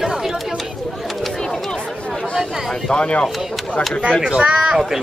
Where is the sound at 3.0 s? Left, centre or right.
Left.